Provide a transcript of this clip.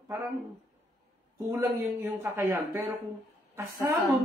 Parang kulang yung kakayahan. Pero kung kasama